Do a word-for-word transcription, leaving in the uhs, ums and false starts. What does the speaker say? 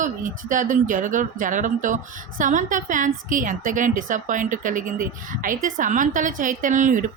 నిశ్చితార్థం జరగ జరగడంతో సమంత ఫ్యాన్స్కి ఎంతగానో డిసప్పాయింట్ కలిగింది. అయితే సమంతల చైతన్యలు విడి.